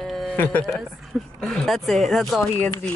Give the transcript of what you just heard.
That's it. That's all he gets to eat.